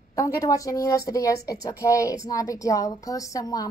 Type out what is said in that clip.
Don't get to watch any of those videos. It's okay. It's not a big deal. I will post them while.